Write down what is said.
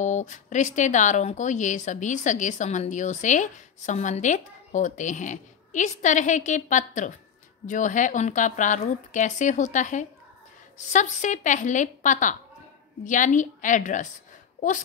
रिश्तेदारों को, ये सभी सगे संबंधियों से संबंधित होते हैं। इस तरह के पत्र जो है उनका प्रारूप कैसे होता है? सबसे पहले पता यानी एड्रेस, उस।